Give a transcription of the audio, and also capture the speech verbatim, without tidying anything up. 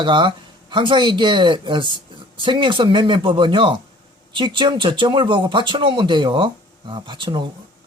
항상 이게 생명선 매매법은요, 직점 저점을 보고 받쳐놓으면 돼요. 아, 받쳐놓.